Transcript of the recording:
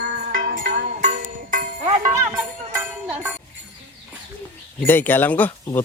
এটাই গেলাম গো।